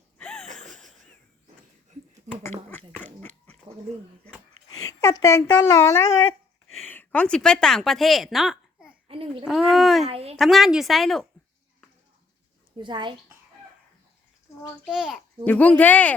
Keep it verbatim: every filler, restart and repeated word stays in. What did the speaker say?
นี่ไปนอนใส่เสียงเขาก็ลืม ก็แต่งตัวหล่อแล้วเฮ้ยของสิไปต่างประเทศเนาะ อันหนึ่งอยู่ โอ้ยทำงานอยู่ไสลูก อยู่ไส กรุงเทพ อยู่กรุงเทพ.